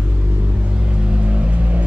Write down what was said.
(no speech)